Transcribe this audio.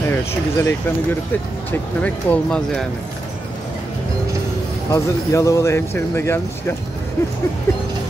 Evet, şu güzel ekranı görüp de çekmemek olmaz yani. Hazır Yalovalı hemşerim de gelmişken.